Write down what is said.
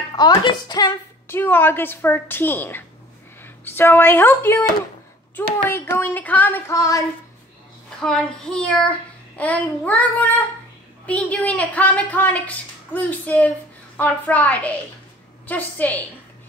August 10th to August 13th. So I hope you enjoy going to Comic-Con here, and we're gonna be doing a Comic-Con exclusive on Friday. Just saying.